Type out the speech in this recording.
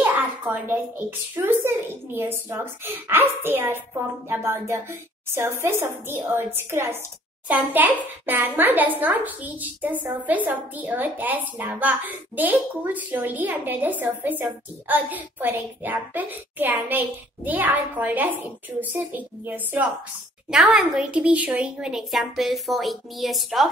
They are called as extrusive igneous rocks as they are formed above the surface of the Earth's crust. Sometimes magma does not reach the surface of the earth as lava. They cool slowly under the surface of the earth. For example, granite. They are called as intrusive igneous rocks. Now I am going to be showing you an example for igneous rock.